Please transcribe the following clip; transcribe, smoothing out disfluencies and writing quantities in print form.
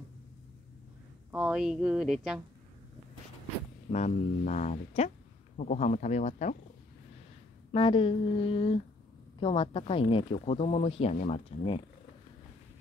おいぐれちゃん。まんまるちゃん。もうご飯も食べ終わったろ。まるー。今日もあったかいね。今日子供の日やね、まるちゃんね。